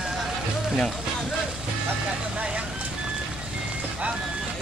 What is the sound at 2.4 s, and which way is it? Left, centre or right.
Vehicle, right.